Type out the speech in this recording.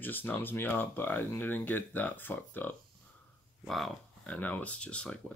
Just numbs me up, but I didn't get that fucked up. Wow. And that was just like, what,